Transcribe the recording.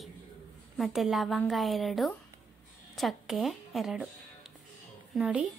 ಮತ್ತು ಲವಂಗ 2, ಚಕ್ಕೆ 2. ನೋಡಿ.